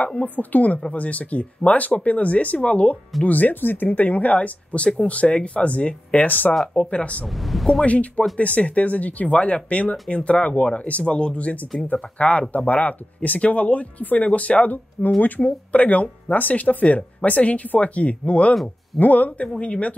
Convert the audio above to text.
Uma fortuna para fazer isso aqui. Mas com apenas esse valor, R$ 231, você consegue fazer essa operação. E como a gente pode ter certeza de que vale a pena entrar agora? Esse valor 230 tá caro, tá barato? Esse aqui é o valor que foi negociado no último pregão, na sexta-feira. Mas se a gente for aqui no ano teve um rendimento